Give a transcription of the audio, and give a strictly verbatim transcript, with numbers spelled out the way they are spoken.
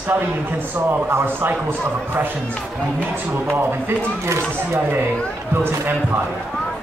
Studying can solve our cycles of oppressions. We need to evolve. In fifty years, the C I A built an empire.